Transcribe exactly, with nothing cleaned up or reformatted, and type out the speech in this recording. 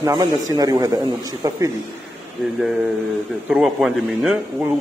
إحنا عملنا السيناريو هذا انه باش يطفي لي trois points lumineux.